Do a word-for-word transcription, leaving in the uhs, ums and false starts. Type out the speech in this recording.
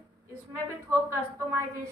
इसमें भी थोड़ा कस्टमाइजेशन।